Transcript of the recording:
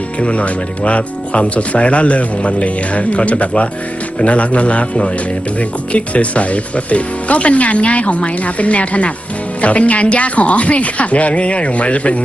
ขึ้นมาหน่อยหมายถึงว่าความสดใสร่าเริงของมันอะไรเงี้ยฮะก็จะแบบว่าเป็นน่ารักน่ารักหน่อยอะไรเงี้ยเป็นเพลงกุ๊กกิ๊กใสๆปกติ ก็เป็นงานง่ายของไม้นะคะเป็นแนวถนัดแต่เป็นงานยากของอ้อมเองค่ะ งานง่ายๆของไม้จะเป็น